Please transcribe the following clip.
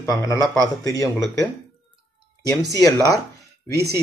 நல்லா பார்த்தா தெரியும் உங்களுக்கு. MCLR VC.